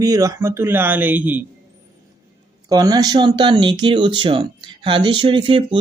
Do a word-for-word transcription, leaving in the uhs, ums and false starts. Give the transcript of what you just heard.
রহমতুল্লাহ আলাইহি। কন্যা সন্তান নেকির উৎস। হাদিস শরীফে।